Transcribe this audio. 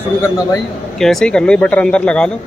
शुरू करना भाई। कैसे ही कर लो, ये बटर अंदर लगा लो।